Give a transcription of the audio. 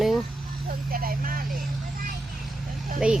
นึง เพิ่งจะได้มาเลย ได้อีก